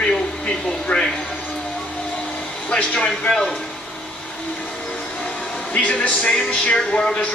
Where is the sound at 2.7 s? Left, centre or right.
Centre.